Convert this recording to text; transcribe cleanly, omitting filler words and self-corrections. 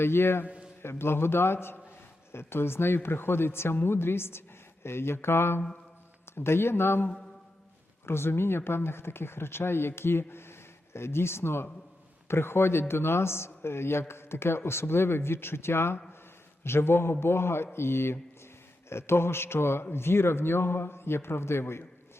Дає благодать, то з нею приходить ця мудрість, яка дає нам розуміння певних таких речей, які дійсно приходять до нас як таке особливе відчуття живого Бога і того, що віра в нього є правдивою.